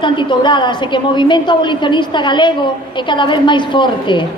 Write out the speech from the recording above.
Antitouradas e que o movimento abolicionista galego é cada vez máis forte.